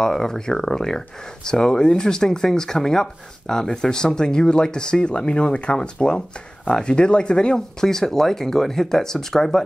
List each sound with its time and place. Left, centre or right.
0.0 s speech: centre